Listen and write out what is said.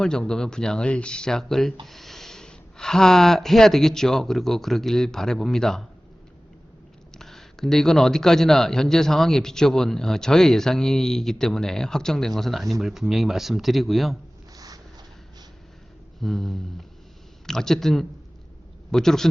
정도면 분양을 시작을 해야 되겠죠. 그리고 그러길 바라봅니다. 근데 이건 어디까지나 현재 상황에 비춰본 저의 예상이기 때문에 확정된 것은 아님을 분명히 말씀드리고요. 어쨌든 모쪼록.